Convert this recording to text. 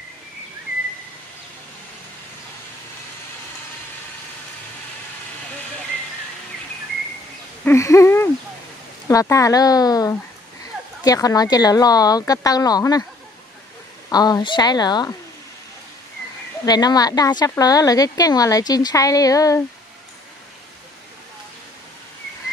Los tag lawm. Ces qhov no ces lawv los ko taw los na. Saib lawm. Pem no mas dag tshaj plaws, lawv keej keej mas lawv tsis ntshai li.